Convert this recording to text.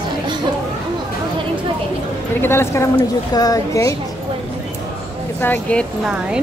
We're heading to a gate. Jadi kita sekarang menuju ke gate. Kita gate 9.